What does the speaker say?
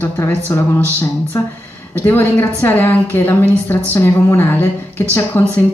Attraverso la conoscenza. Devo ringraziare anche l'amministrazione comunale che ci ha consentito.